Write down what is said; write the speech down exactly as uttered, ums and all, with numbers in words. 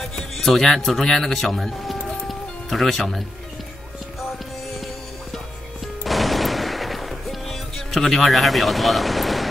走间，走中间那个小门，走这个小门。这个地方人还是比较多的。